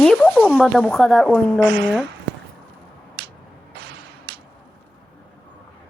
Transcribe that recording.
Niye bu bombada bu kadar oyun donuyor?